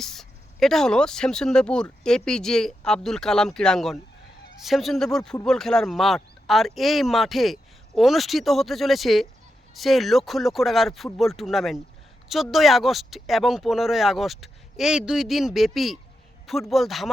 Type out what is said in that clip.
এটা হলো শ্যামসুন্দরপুর এপিজে আব্দুল কালাম ক্রীড়াঙ্গন, শ্যামসুন্দরপুর ফুটবল খেলার মাঠ। আর এই মাঠে অনুষ্ঠিত হতে চলেছে সেই লক্ষ লক্ষ টাকার football tournament. 14ই August এবং 15ই আগস্ট এই দুই দিন ব্যাপী ফুটবল ধামা।